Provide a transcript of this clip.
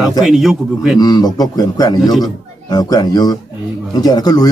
Kuɛn yio̱k ku bi kuɛn. Bä kuɛn yio̱k. Kuɛn yio̱k. Ni jɛn kä lo̱c.